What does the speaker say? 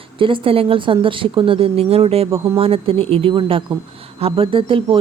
ചില സ്ഥലങ്ങൾ സന്ദർശിക്കുന്നത് നിങ്ങളുടെ ബഹുമാനത്തിന് ഇടിവുണ്ടാക്കും. അബദ്ധത്തിൽ.